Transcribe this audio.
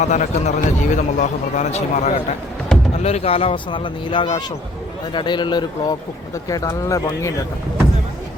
സമാധാനമൊക്കെ നിറഞ്ഞ ജീവിതം അള്ളാഹു പ്രദാനം ചെയ്യുമാറാകട്ടെ. നല്ലൊരു കാലാവസ്ഥ, നല്ല നീലാകാശവും അതിന്റെ ഇടയിലുള്ള ഒരു ക്ലോക്കും ഇതൊക്കെയായിട്ട് നല്ല ഭംഗിയുണ്ട് കേട്ടോ.